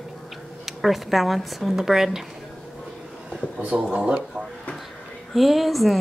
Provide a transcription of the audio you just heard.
Earth balance on the bread. Was on the lip part. Isn't